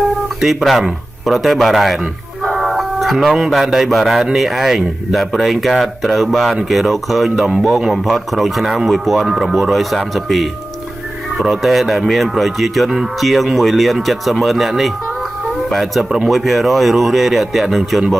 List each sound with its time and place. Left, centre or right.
0.4 s speech: centre